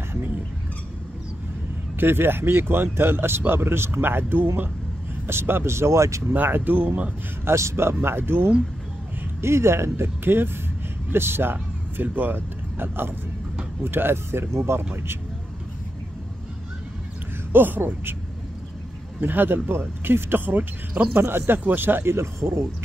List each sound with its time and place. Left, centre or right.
2.0 s speech: right
6.3 s speech: right
7.4 s speech: right
9.4 s speech: right
17.5 s speech: right
19.1 s speech: right
21.2 s speech: right